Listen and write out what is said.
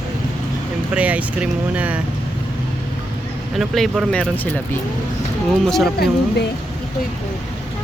Siyempre, ice cream muna. Anong flavor meron sila, B? Oo, masarap yung Ube. Ito.